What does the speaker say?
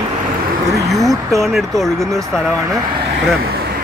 ഒരു U turn എടുത്ത് ഒഴുകുന്ന ഒരു സ്ഥലമാണ് ബ്രഹ്മ.